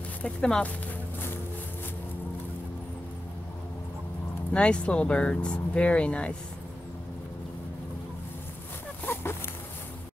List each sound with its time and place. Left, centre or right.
0.2 s speech: centre
4.6 s speech: centre
9.0 s a sound: left